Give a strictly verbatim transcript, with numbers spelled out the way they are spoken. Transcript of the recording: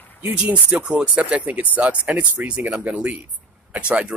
Eugene's still cool, except I think it sucks, and it's freezing, and I'm gonna leave. I tried to